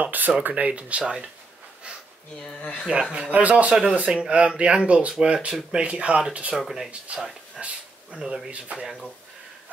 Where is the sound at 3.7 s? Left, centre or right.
Right.